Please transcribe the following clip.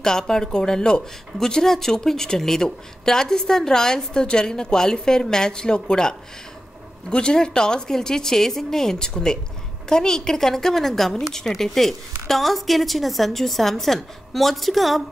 కాపాడుకోవడంలో గుజరాత్ చూపించడం లేదు. రాజస్థాన్ రాయల్స్తో జరిగిన క్వాలిఫైయర్ మ్యాచ్లో కూడా గుజరాత్ టాస్ గెలిచి చేజింగ్నే ఎంచుకుంది. కానీ ఇక్కడ కనుక మనం గమనించినట్టయితే టాస్ గెలిచిన సంజు శాంసన్ మొదటగా